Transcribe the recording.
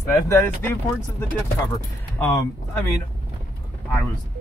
That is the importance of the diff cover. I mean, I was